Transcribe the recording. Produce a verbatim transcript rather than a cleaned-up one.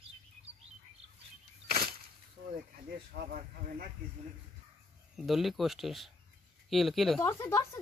তোরে খালি সব আর খাবে না কিছু না কিছু। দল্লি কোস্টিস কি হলো, কি হলো? ধরছে ধরছে।